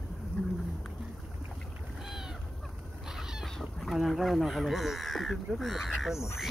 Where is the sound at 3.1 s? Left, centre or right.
Centre.